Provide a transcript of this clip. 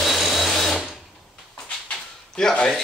Yeah, I